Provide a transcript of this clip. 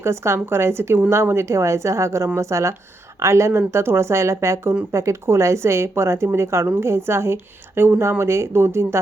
एकच काम करायचं की उन्हामध्ये ठेवायचा हा गरम मसाला. आल्यानंतर थोडासा याला पॅक करून पॅकेट खोलायचं आहे, परातीमध्ये काढून घ्यायचं आहे आणि उन्हामध्ये 2-3 तास.